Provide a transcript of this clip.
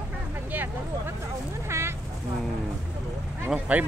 คันแยกแล้วลูกมันก็เอา 15,000 เอา ไผ